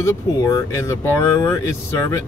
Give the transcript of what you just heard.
The poor, and the borrower is servant.